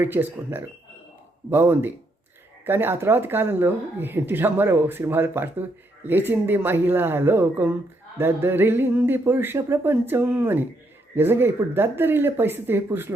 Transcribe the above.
చేసుకుంటున్నారు, బాగుంది. కానీ ఆ తర్వాత కాలంలో ఎన్టీ రామారావు సినిమాలు పాడుతూ లేచింది మహిళా లోకం దద్దరిల్లింది పురుష ప్రపంచం అని. నిజంగా ఇప్పుడు దద్దరిల్లే పరిస్థితి పురుషులు.